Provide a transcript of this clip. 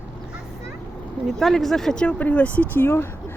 Виталик захотел пригласить ее.